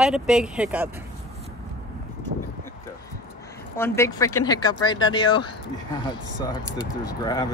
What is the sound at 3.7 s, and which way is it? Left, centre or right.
Speech, centre.